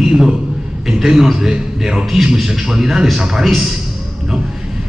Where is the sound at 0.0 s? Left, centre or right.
Centre.